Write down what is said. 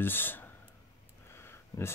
This